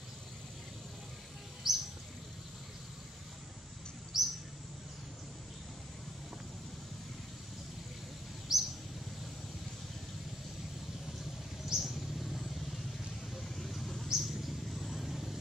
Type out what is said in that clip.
(no speech)